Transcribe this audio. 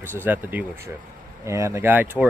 At the dealership, and the guy tore